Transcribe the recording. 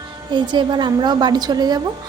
এই যে এবার আমরাও বাড়ি চলে যাব।